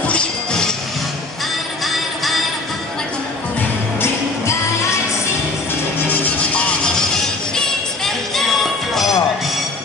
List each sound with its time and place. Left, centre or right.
0.0 s music: centre
1.9 s music: centre
6.8 s music: centre